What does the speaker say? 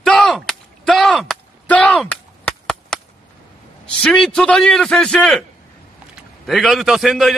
ダウンダウンダウン。シュミット・ダニエル選手、ベガルタ仙台。